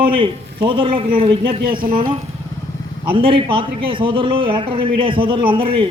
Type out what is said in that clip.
సోదరులకు నేను విజ్ఞప్తి చేస్తున్నాను. అందరి పాత్రికేయ సోదరులు, ఎలక్ట్రానిక్ మీడియా సోదరులు అందరినీ.